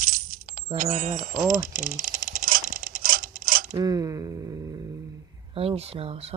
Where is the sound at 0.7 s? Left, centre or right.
Right.